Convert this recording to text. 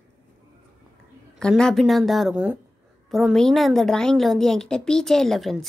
கண்ணா பின்னான்னு தான் இருக்கும். அப்புறம் மெயினாக இந்த ட்ராயிங்கில் வந்து என்கிட்ட பீச்சே இல்லை ஃப்ரெண்ட்ஸ்.